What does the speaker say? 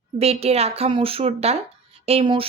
বেটে রাখা মুসুর ডাল। এই।